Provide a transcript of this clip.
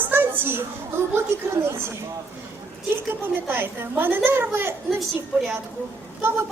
Станції глибокі криниці. Тільки пам'ятайте, в мене нерви не всі в порядку. То ви.